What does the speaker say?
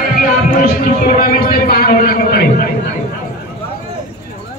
कि आपको इस टूर्नामेंट से बाहर होना पड़े।